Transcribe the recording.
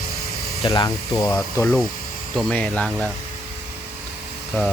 จะล้างตัวลูกตัวแม่ล้างแล้ว ก็